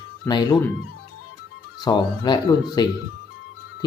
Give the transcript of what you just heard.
ในรุ่น 2 และรุ่น 4